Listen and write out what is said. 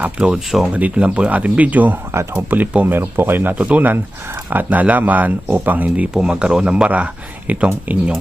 Upload. So hanggang dito lang po yung ating video at hopefully po meron po kayo natutunan at nalaman upang hindi po magkaroon ng bara itong inyong